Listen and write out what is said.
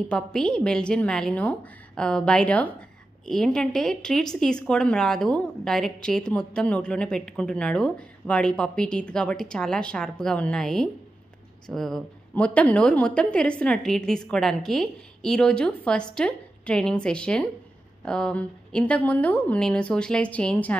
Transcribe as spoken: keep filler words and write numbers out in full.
ఈ పప్పి బెల్జియన్ మాలినో భైరవ్. ఏంటంటే ట్రీట్స్ తీసుకోవడం రాదు, డైరెక్ట్ చేతి మొత్తం నోట్లోనే పెట్టుకుంటున్నాడు. వాడి పప్పీ టీత్ కాబట్టి చాలా షార్ప్గా ఉన్నాయి. సో మొత్తం నోరు మొత్తం తెరుస్తున్నాడు ట్రీట్ తీసుకోవడానికి. ఈరోజు first training session. ఇంతకుముందు నేను సోషలైజ్ చేయించాను.